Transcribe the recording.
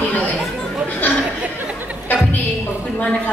เลย กับพี่ดีขอบคุณมากนะคะ